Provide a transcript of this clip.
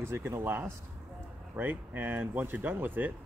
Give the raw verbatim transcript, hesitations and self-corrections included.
Is it gonna last, right? And once you're done with it,